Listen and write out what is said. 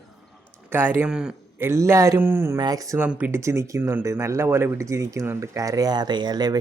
കാര്യം എല്ലാവരും മാക്സിമം പിടിച്ച് നിൽക്കുന്നുണ്ട്, നല്ല പോലെ പിടിച്ച് നിൽക്കുന്നുണ്ട്, കരയാതെ അല്ലെ.